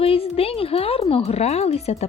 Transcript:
Весь день гарно гралися та